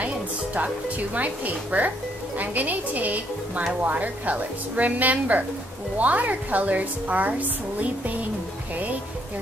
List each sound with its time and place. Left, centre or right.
0.6 s a woman's voice: right